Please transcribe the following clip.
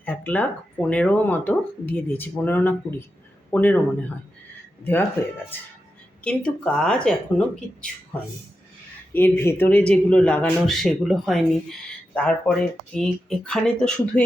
1,15,000 মতো দিয়ে দিয়েছি, 15 না 20, 15 মনে হয় দেওয়া হয়ে গেছে। কিন্তু কাজ এখনও কিচ্ছু হয়নি। এর ভেতরে যেগুলো লাগানো সেগুলো হয়নি। তারপরে এখানে তো শুধু।